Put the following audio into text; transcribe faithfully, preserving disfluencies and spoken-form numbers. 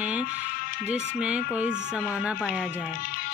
हैं जिसमें कोई ज़माना पाया जाए।